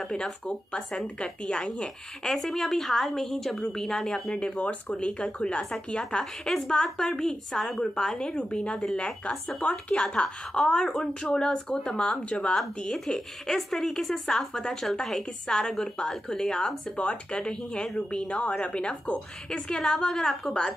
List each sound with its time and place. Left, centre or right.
0.0 s a woman's voice: centre
2.2 s a woman's voice: centre
8.9 s a woman's voice: left
12.5 s a woman's voice: centre
19.7 s a woman's voice: centre